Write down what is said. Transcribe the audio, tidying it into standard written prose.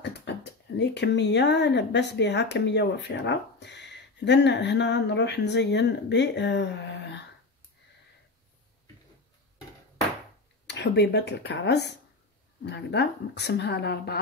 قد قد، يعني كمية لاباس بها، كمية وفيرة. إذا هنا نروح نزين ب حبيبات الكرز هكذا، نقسمها على 4.